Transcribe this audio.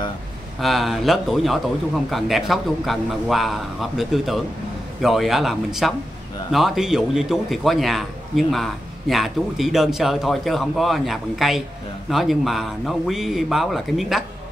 Lớn tuổi nhỏ tuổi chú không cần, đẹp xấu chú không cần, mà hòa hợp được tư tưởng rồi là mình sống. Nó thí dụ như chú thì có nhà, nhưng mà nhà chú chỉ đơn sơ thôi chứ không có nhà bằng cây. Nó nhưng mà nó quý báu là cái miếng đất.